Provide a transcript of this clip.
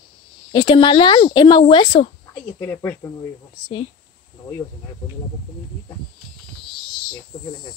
Este es más grande, es más hueso. Ay, este le he puesto, no dijo. Sí. No, hijo, se me pone la comidita. Esto se les